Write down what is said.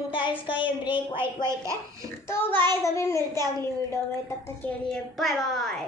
है इसका ये break white white है। तो गाइस अभी मिलते हैं अगली वीडियो में, तब तक के लिए बाय बाय।